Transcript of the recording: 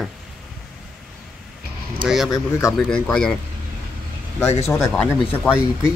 Đây em cứ cầm đi để anh quay ra này. Đây cái số tài khoản thì mình sẽ quay kỹ.